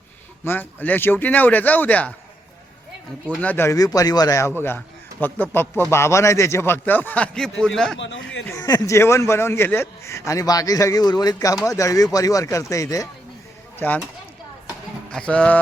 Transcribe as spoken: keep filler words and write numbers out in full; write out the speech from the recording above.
मग लय शेवटी नाही उद्याचा उद्या. आणि पूर्ण दळवी परिवार आहे हा बघा. फक्त पप्पा बाबा नाही त्याचे, फक्त बाकी पूर्ण जेवण बनवून गेलेत आणि बाकी सगळी उर्वरित कामं दळवी परिवार करते इथे. छान असं.